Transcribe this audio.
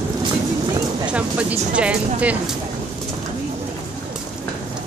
C'è un po' di gente.